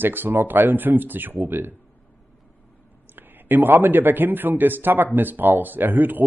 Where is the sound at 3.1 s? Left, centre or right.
Right.